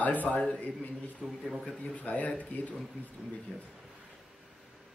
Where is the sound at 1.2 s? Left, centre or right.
Centre.